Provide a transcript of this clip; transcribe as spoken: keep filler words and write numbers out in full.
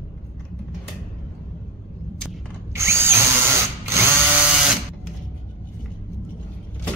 (no speech)